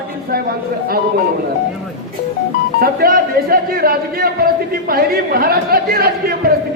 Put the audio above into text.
पाटील साहेबांचं आगमन होणार. सध्या देशाची राजकीय परिस्थिती पाहिली, महाराष्ट्राची राजकीय परिस्थिती.